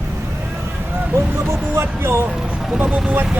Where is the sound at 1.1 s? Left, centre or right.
Right.